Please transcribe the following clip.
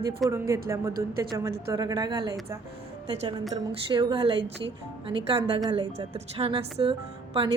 फोडून घेतल्यामधून त्याच्यामध्ये तो रगडा घालायचा, त्याच्यानंतर मग शेव घालायची आणि कांदा घालायचा. तर छान असं पाणी.